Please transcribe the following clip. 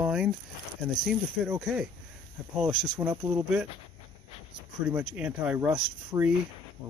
And they seem to fit okay. I polished this one up a little bit. It's pretty much anti-rust free or